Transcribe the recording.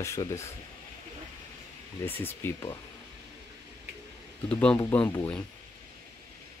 Achou desses pipas, ó. Tudo bambu bambu, hein?